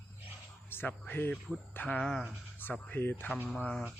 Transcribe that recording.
Sabbe buddhā, sabbe dhammā,